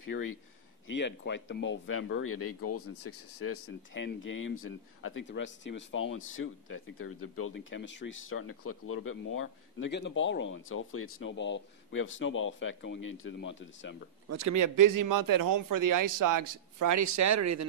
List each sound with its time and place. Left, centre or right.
0.1 s speech: left
14.3 s speech: right